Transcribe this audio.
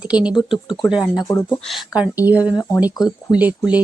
থেকে নেব, টুকটুক করে রান্না করবো, কারণ এইভাবে আমি অনেক খুলে খুলে।